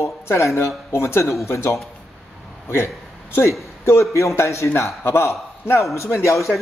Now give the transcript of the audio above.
再来呢，我们震了5分钟，OK，所以各位不用担心啦，好不好？那我们顺便聊一下。